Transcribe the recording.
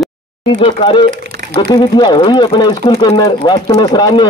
जो कार्य गतिविधियां हुई अपने स्कूल के अंदर वास्तव में सराहनीय।